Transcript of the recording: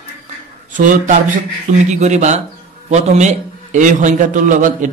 চ' তাৰপিছত তুমি কি কৰিবা? প্ৰথমে এই সংখ্যাটোৰ লগত।